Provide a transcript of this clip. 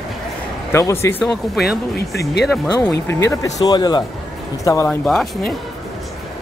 Então vocês estão acompanhando em primeira mão, em primeira pessoa, olha lá. A gente tava lá embaixo, né?